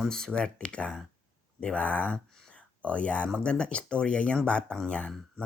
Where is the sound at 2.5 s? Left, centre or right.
Left.